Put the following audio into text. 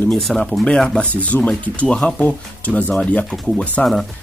Sana hapo Mbeya. Basi Zuma ikitua hapo, tuna zawadi yako kubwa sana.